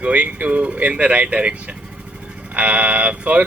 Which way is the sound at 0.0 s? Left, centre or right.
Right.